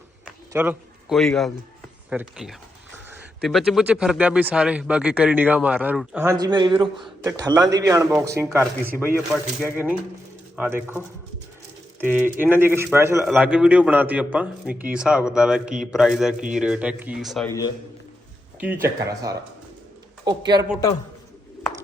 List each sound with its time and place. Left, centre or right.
0.5 s a man's voice: centre
18.6 s speech: centre